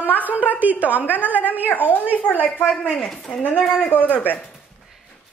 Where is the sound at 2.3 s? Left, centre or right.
Left.